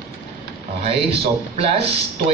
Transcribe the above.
Okay, so plus